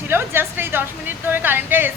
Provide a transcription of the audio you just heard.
ছিল, জাস্ট এই 10 মিনিট ধরে কারেন্টটা।